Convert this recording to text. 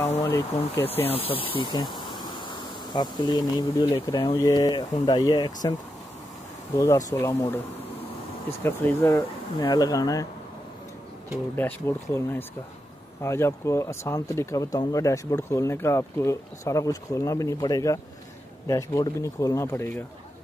अस्सलामुअलैकुम, कैसे हैं आप सब? ठीक हैं। आपके लिए नई वीडियो लेकर आया हूँ। ये हुंडई है एक्सेंट 2016 मॉडल। इसका फ्रीज़र नया लगाना है तो डैशबोर्ड खोलना है इसका। आज आपको आसान तरीका बताऊंगा डैशबोर्ड खोलने का। आपको सारा कुछ खोलना भी नहीं पड़ेगा, डैशबोर्ड भी नहीं खोलना पड़ेगा।